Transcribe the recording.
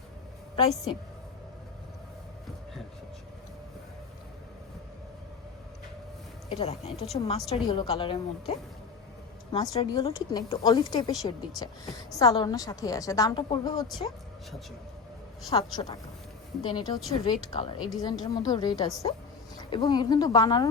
Price same. হ্যাঁ, 700। এটা দেখেন, এটা হচ্ছে মাস্টার্ড ইয়েলো কালারের মধ্যে। মাস্টার্ড ইয়েলো ঠিক না, একটু অলিভ টাইপের শেড দিচ্ছে। সালোয়ারের সাথেই আছে। দামটা পড়বে হচ্ছে 700। 700 টাকা। দেন এটা হচ্ছে রেড কালার, এই ডিজাইনটার মধ্যেও রেড আছে এবং এগুলো কিন্তু বানানো।